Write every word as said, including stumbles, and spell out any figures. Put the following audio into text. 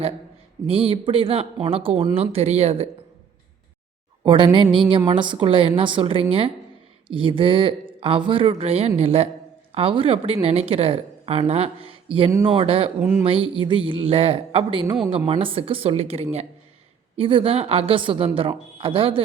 நீ இப்படி தான், உனக்கு ஒன்றும் தெரியாது. உடனே நீங்கள் மனசுக்குள்ளே என்ன சொல்கிறீங்க? இது அவருடைய நிலை, அவர் அப்படி நினைக்கிறார், ஆனால் என்னோட உண்மை இது இல்லை அப்படின்னு உங்கள் மனசுக்கு சொல்லிக்கிறீங்க. இதுதான் அக சுதந்திரம். அதாவது.